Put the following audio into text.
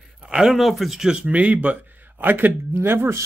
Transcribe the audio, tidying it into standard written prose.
I don't know if it's just me, but I could never